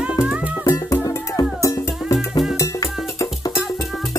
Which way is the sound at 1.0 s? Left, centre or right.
Left.